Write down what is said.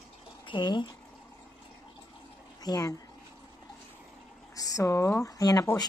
Okay. Ayan. So, ayan na po siya.